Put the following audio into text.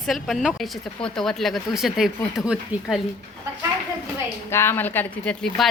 असेल पण नको. पैशाचं पोतं वतल्या गत उशात पोतं होती खाली. आता काय करते बाई? का आम्हाला काढते त्यातली.